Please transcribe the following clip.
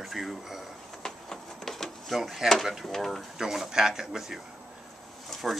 If you don't have it or don't want to pack it with you. For